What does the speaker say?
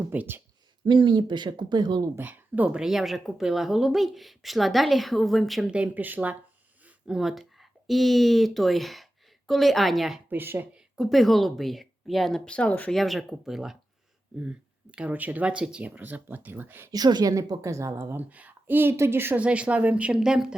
Купить. Він мені пише: "Купи голубе". Добре, я вже купила голубий, пішла далі, у Вимчим пішла. От. І той, коли Аня пише: "Купи голубий". Я написала, що я вже купила. Коротше, 20 євро заплатила. І що ж я не показала вам? І тоді, що зайшла в МЧМД,